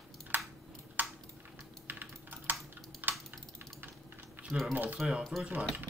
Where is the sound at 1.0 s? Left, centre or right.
Right.